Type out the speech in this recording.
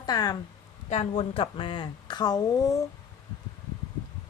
ตามการวนกลับมาเขา